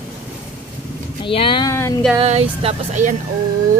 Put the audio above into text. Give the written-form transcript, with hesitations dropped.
Ayan guys. Tapos ayan oh.